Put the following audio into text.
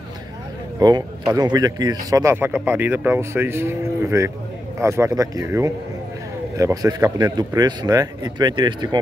Vou fazer um vídeo aqui só da vaca parida para vocês verem as vacas daqui, viu? É pra você ficar por dentro do preço, né? E tiver interesse de comprar.